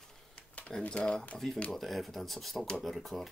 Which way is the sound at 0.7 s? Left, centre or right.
Centre.